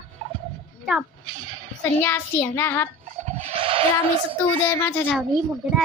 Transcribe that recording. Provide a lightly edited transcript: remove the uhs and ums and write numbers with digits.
จับ สัญญาณเสียงนะครับ เวลามีศัตรูเดินมาแถวๆนี้ผมจะได้